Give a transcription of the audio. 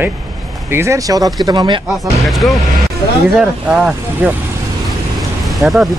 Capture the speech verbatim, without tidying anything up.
Right? Sige sir, shout out kita mamaya. Ah, Let's go. Sige sir, ah, thank you. Eto, dito.